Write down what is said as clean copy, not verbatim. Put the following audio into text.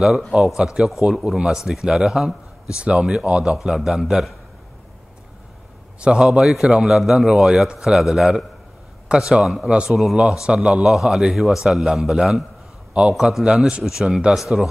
Ovqatga qo'l urmasliklari ham islomiy odoblardandir. Sahobai kiromlardan rivoyat qiladilar, qachon Rasululloh sallallohu alayhi vasallam bilan ovqatlanish uchun dasturxon.